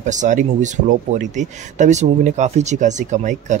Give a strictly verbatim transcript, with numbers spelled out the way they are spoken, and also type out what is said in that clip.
सारी movies flop हो रही थी, तब इस मूवी ने काफ़ी अच्छी खासी कमाई कर।